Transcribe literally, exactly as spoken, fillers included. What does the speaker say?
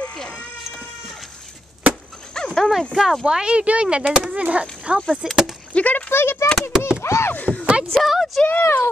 Oh my god, why are you doing that? That doesn't help us. You're gonna fling it back at me! Ah! I told you!